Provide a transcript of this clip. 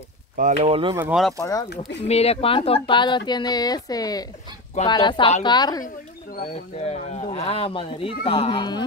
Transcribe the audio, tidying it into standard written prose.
Para darle volumen, mejor apagarlo. Mire cuántos palos tiene ese para sacar. Maderita.